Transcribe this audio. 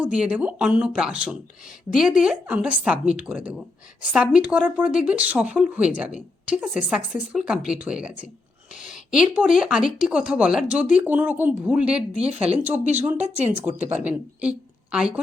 দিয়ে দেবো অন্নপ্রাশন। দিয়ে দিয়ে আমরা সাবমিট করে দেব। সাবমিট করার পরে দেখবেন সফল হয়ে যাবে, ঠিক আছে, সাকসেসফুল কমপ্লিট হয়ে গেছে। এরপরে আরেকটি কথা বলার, যদি কোনো রকম ভুল ডেট দিয়ে ফেলেন 24 ঘন্টা চেঞ্জ করতে পারবেন। এই আইকন।